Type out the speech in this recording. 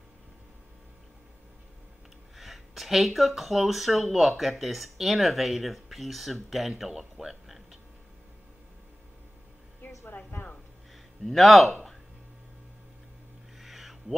Take a closer look at this innovative piece of dental equipment. Here's what I found. No.